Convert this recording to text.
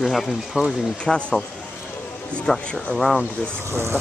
You have imposing castle structure around this square.